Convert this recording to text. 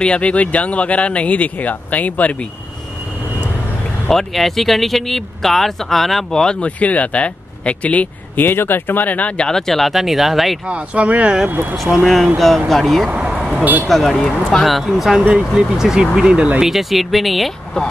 या फिर कोई जंग वगैरह नहीं दिखेगा कहीं पर भी। और ऐसी कंडीशन की कार्स आना बहुत मुश्किल हो जाता है। एक्चुअली ये जो कस्टमर है ना, ज़्यादा चलाता नहीं था, राइट? हाँ, स्वामीनारायण का गाड़ी है, भगत का गाड़ी है। 5 इंसान थे, इसलिए पीछे सीट भी नहीं डलाई। पीछे सीट भी नहीं है तो।